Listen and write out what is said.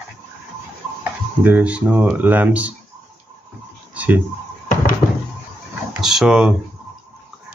There is no lamps. See. So.